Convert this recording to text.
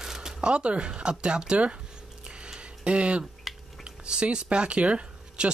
Other adapter, and since back here, just